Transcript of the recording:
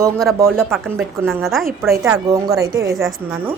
గోంగూర బౌల్లో పక్కన పెట్టుకున్నాం కదా, ఇప్పుడైతే ఆ గోంగూర అయితే వేసేస్తున్నాను.